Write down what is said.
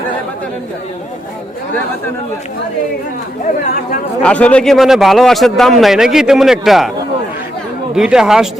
আসলে কি মানে ভালো হাঁসের দাম নাই নাকি তেমন একটা? দুইটা হাঁস।